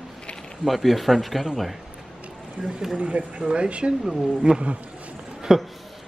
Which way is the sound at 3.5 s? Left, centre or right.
Right.